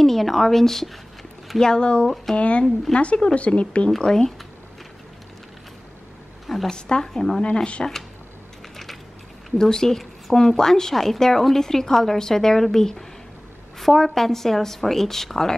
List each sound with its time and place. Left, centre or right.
0.0 s a woman's voice: centre
1.6 s speech: left
4.0 s a woman's voice: centre
6.4 s a woman's voice: centre
6.7 s a woman's voice: centre
9.6 s a woman's voice: centre